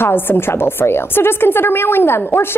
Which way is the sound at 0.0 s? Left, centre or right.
Left.